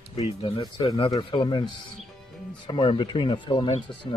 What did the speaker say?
Weed, and it's another filaments, somewhere in between a filamentous and